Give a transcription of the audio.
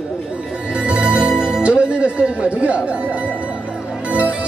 ᱪᱚᱞᱚ, ᱤᱱᱟᱹ ᱨᱟᱹᱥᱠᱟᱹ ᱡᱚᱝ ᱢᱮ, ᱴᱷᱤᱠ ᱜᱮᱭᱟ?